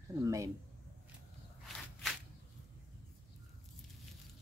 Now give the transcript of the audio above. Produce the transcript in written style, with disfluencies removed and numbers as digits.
Rất là mềm.